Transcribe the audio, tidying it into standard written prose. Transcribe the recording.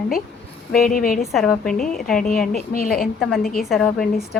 అండి. వేడి వేడి సర్వపిండి రెడీ అండి. మీలో ఎంతమందికి ఈ సర్వపిండి ఇష్టం?